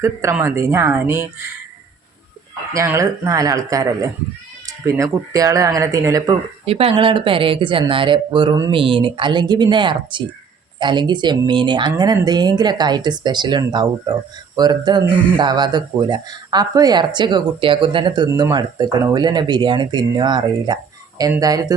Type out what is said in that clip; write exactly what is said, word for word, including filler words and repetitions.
ഇത്ര മതി. ഞാൻ ഞങ്ങൾ നാലാൾക്കാരല്ലേ, പിന്നെ കുട്ടികൾ അങ്ങനെ തിന്നൂല. ഇപ്പോൾ ഇപ്പം ഞങ്ങളവിടെ പെരേക്ക് ചെന്നാൽ വെറും മീൻ, അല്ലെങ്കിൽ പിന്നെ ഇറച്ചി, അല്ലെങ്കിൽ ചെമ്മീൻ, അങ്ങനെ എന്തെങ്കിലുമൊക്കെ ആയിട്ട് സ്പെഷ്യൽ ഉണ്ടാവും കേട്ടോ. വെറുതെ ഒന്നും ഉണ്ടാവാതെ നിൽക്കൂല. അപ്പോൾ ഇറച്ചിയൊക്കെ കുട്ടികൾക്കും തന്നെ തിന്ന് മടുത്തിക്കണം. ഓല് തന്നെ ബിരിയാണി തിന്നുമോ അറിയില്ല. എന്തായാലും.